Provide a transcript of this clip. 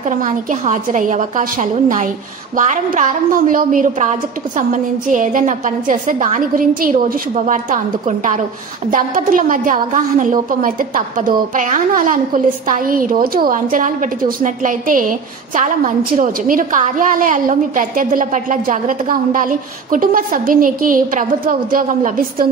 కార్యక్రమానికి హాజరయ్యే అవకాశాలు ఉన్నాయి. వారం ప్రారంభంలో మీరు ప్రాజెక్టుకు సంబంధించి ఏదైనా పని చేస్తే దాని గురించి ఈ రోజు శుభవార్త అందుకుంటారు. దంపతుల మధ్య అవగాహన లోపం అయితే తప్పదు. ప్రయాణాలు అనుకూలిస్తాయి. ఈ రోజు అంచనాలు బట్టి చూసినట్లయితే చాలా మంచి రోజు. మీరు కార్యాలయాల్లో మీ ప్రత్యర్థుల పట్ల జాగ్రత్తగా ఉండాలి. కుటుంబ సభ్యునికి ప్రభుత్వ ఉద్యోగం లభిస్తుంది.